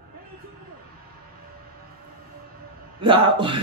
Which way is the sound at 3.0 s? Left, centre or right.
Centre.